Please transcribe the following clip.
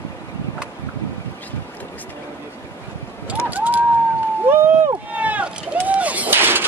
Что-то как-то быстро.